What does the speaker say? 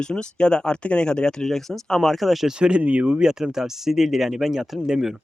Ya da artık ne kadar yatıracaksınız. Ama arkadaşlar, söylediğim gibi bu bir yatırım tavsiyesi değildir. Yani ben yatırım demiyorum.